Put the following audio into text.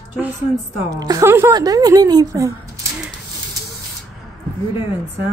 Jocelyn, stop. I'm not doing anything. You're doing something.